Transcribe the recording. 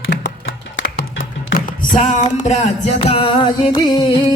సామ్రాజ్యదాయిని.